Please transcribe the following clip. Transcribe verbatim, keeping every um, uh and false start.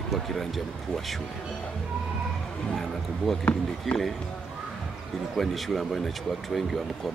Kwa kiranja mkuu wa shule, na nakumbuka kipindi kile ilikuwa ni shule ambayo inachukua watu wengi wa mkoa.